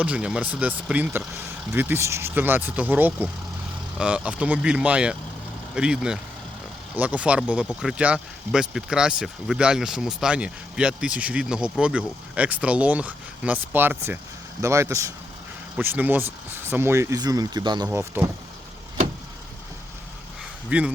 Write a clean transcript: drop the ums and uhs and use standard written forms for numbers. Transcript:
Mercedes Sprinter 2014 року. Автомобіль має рідне лакофарбове покриття без підкрасів, в ідеальнішому стані, 5000 рідного пробігу, extra long на спарці. Давайте ж почнемо з самої ізюмінки даного авто. Він в